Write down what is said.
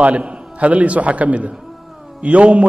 Aalib hadalladiisa waxaa ka mid ah yowm.